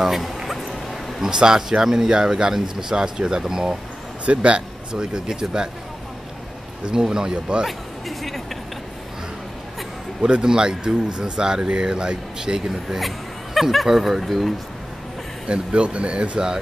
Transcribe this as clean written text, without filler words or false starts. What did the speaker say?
Massage chair. How many of you all ever got in these massage chairs at the mall? Sit back so it could get your back. It's moving on your butt. What are them dudes inside of there, shaking the thing? Pervert dudes and built in the inside.